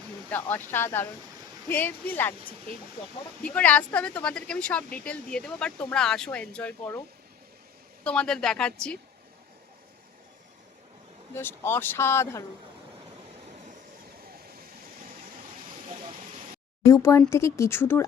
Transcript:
ভিউটা অসাধারণ, হেভি লাগছে, হেভি। কি করে আসতে হবে তোমাদেরকে আমি সব ডিটেল দিয়ে দেবো, বাট তোমরা আসো, এনজয় করো। তোমাদের দেখাচ্ছি, জাস্ট অসাধারণ। ভিউ পয়েন্ট থেকে কিছু দূর।